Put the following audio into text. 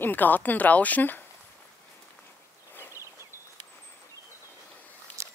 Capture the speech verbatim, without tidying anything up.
Im Garten rauschen.